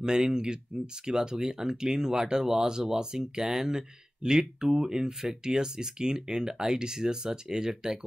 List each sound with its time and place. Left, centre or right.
0.0 s speech: centre